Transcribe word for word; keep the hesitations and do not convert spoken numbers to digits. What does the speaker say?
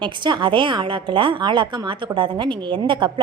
Next அதே ஆளாக்கில், ஆளாக்க மாற்றக்கூடாதுங்க. நீங்கள் எந்த கப்பில்.